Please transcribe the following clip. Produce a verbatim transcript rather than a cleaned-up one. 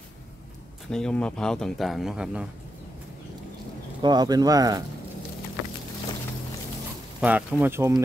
นี่ก็มะพร้าวต่างๆเนาะครับเนาะ ก็เอาเป็นว่า ฝากเข้ามาชม